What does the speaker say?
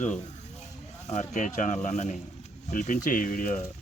RK channel అన్నని పిలిపించి ఈ వీడియో.